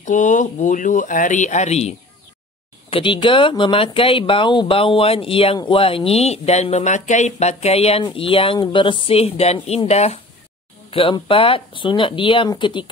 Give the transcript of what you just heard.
Bulu ari-ari. Ketiga, memakai bau-bauan yang wangi dan memakai pakaian yang bersih dan indah. Keempat, sunat diam ketika